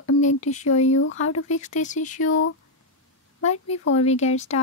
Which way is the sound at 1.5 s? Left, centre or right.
Centre.